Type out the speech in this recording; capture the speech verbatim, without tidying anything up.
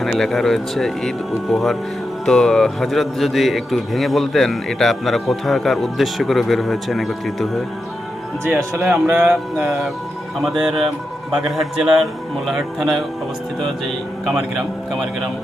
এখানে লেখা রয়েছে ঈদ উপহার। তো হজরত, যদি একটু ভেঙে বলতেন, এটা আপনারা কোথাকার উদ্দেশ্য করে বের হয়েছেন একত্রিত হয়ে? জি, আসলে আমরা আমাদের বাগেরহাট জেলার মোল্লাহাট থানায় অবস্থিত যেই কামারগ্রাম, কামারগ্রাম।